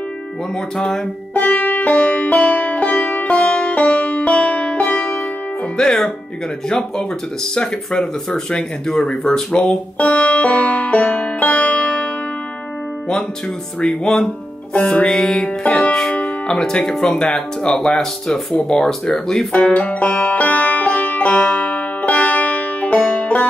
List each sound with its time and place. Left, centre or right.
0.7 s music: left
5.8 s speech: centre
7.5 s speech: centre
9.9 s music: left
13.7 s speech: centre
15.7 s music: centre
16.5 s speech: centre
17.2 s speech: left
17.7 s speech: centre
19.5 s music: left